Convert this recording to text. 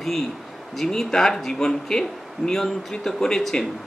যিনি তার জীবনকে নিয়ন্ত্রিত করেছেন।